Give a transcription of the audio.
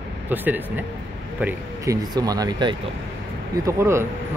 としてですね、やっぱり剣術を学びたいというところ。